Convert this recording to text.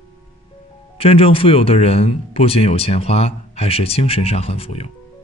真正富有的人不仅有钱花，还是精神上很富有。